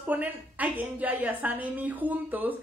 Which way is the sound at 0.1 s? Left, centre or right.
Right.